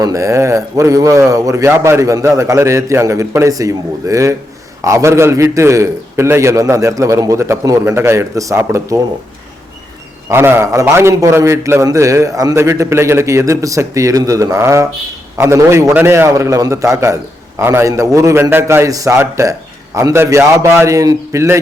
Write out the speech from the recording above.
ஒரு வியாபாரி வந்து அதை கலர் ஏற்றி அங்கே விற்பனை செய்யும்போது அவர்கள் வீட்டு பிள்ளைகள் வந்து அந்த இடத்துல வரும்போது டப்புன்னு ஒரு வெண்டைக்காயை எடுத்து சாப்பிட தோணும். ஆனால் அதை வாங்கின்னு போகிற வீட்டில் வந்து அந்த வீட்டு பிள்ளைகளுக்கு எதிர்ப்பு சக்தி இருந்ததுன்னா அந்த நோய் உடனே அவர்களை வந்து தாக்காது. ஆனால் இந்த ஒரு வெண்டைக்காய் சாப்பிட்ட அந்த வியாபாரியின் பிள்ளை.